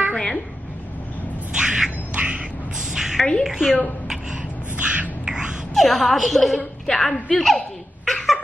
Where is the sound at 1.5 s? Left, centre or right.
Centre.